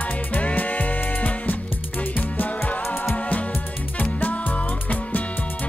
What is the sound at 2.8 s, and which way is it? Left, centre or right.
Music, left.